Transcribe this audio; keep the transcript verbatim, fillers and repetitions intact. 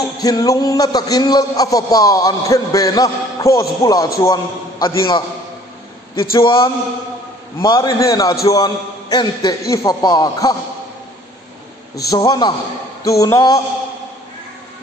Thinlung na takin a fapa an khen be na cross bula chuan adinga. Ti chuan Mari hnenah chuan ente i fapa kha Johana tuna.